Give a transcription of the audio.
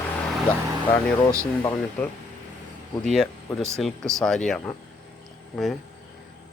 ഇതാ റാണി റോസ് എന്ന് പറഞ്ഞിട്ട് പുതിയ ഒരു സിൽക്ക് സാരിയാണ്.